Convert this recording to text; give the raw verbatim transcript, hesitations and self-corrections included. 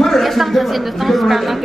¿Qué estamos haciendo? Estamos esperando a que